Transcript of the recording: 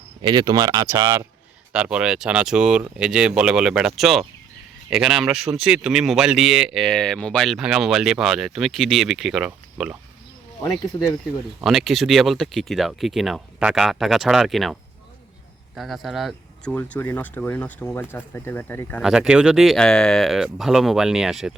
এই যে তোমার আচার, তারপরে চানাচুর, এই যে বলে বলে বেড়াচ্ছ, এখানে আমরা শুনছি তুমি মোবাইল দিয়ে, মোবাইল ভাঙা মোবাইল দিয়ে পাওয়া যায়, তুমি কি দিয়ে বিক্রি করো বলো? অনেক কিছু দিয়ে বিক্রি করি। অনেক কিছু দিয়ে বলতে কি কি দাও, কি কি নাও? টাকা টাকা ছাড়া আর কি নাও? টাকা ছাড়া চুল চুরি নষ্ট করি, নষ্ট মোবাইল, চার্জ লাইটের ব্যাটারি। আচ্ছা, কেউ যদি ভালো মোবাইল নিয়ে আসে।